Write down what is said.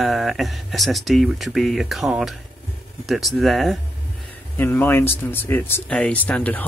SSD, which would be a card that's there. In my instance, it's a standard